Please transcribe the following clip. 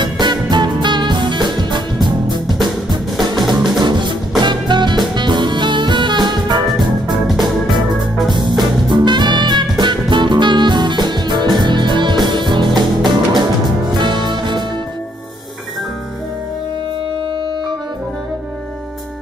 (no speech)